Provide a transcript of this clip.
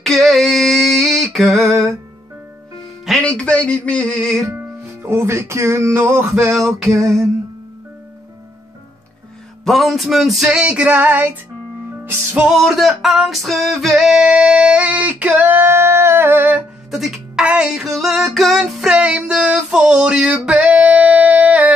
Gekeken. En ik weet niet meer of ik je nog wel ken. Want mijn zekerheid is voor de angst geweken. Dat ik eigenlijk een vreemde voor je ben.